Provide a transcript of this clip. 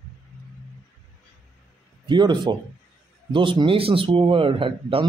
Beautiful. Those masons who had done